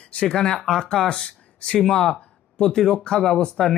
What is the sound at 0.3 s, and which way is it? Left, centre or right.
Speech, left.